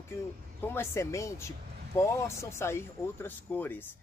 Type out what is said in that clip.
Que, como é semente, possam sair outras cores.